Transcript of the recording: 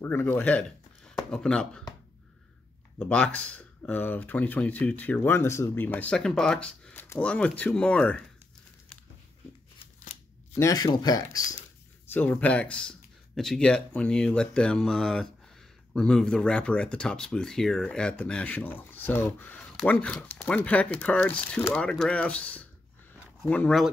We're going to go ahead, open up the box of 2022 Tier 1. This will be my second box, along with two more national packs, silver packs that you get when you let them remove the wrapper at the Topps booth here at the National. So one pack of cards, two autographs, one relic.